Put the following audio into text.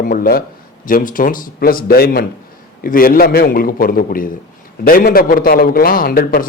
உள்ள gemstones plus diamond, இது எல்லாமே உங்களுக்கு பொருந்தக்கூடியது. டைமண்டை பொறுத்த அளவுக்குலாம் 100%